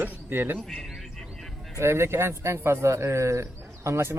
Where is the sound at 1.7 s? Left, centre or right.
Right.